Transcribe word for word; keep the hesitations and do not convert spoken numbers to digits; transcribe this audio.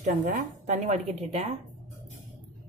தண்ணி வடிகட்டிட்டேன்.